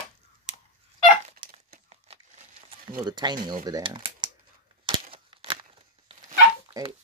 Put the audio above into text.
A little tiny over there. Hey.